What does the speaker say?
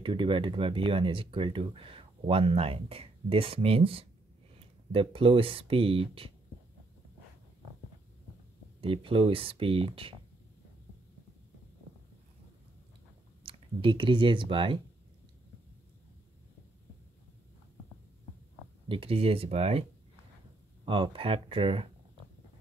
2 divided by V1 is equal to 1/9. This means the flow speed decreases by a factor.